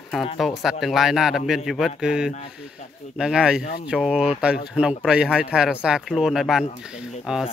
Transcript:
តោសត្វទាំងឡាយណាដែលមានជីវិតគឺហ្នឹងហើយចូលទៅក្នុងព្រៃហើយថែរក្សាខ្លួនឲ្យបាន។